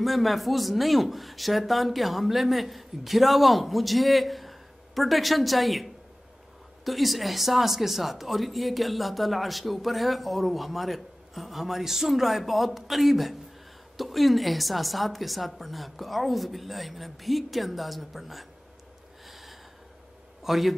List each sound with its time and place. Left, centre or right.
0.0 s speech: centre
19.2 s gasp: centre
20.4 s a man's voice: centre